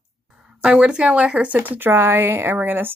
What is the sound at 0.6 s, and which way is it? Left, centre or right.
Speech, centre.